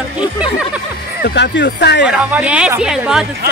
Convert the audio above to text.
तो काफी उत्साह है। यस, बहुत उत्साह।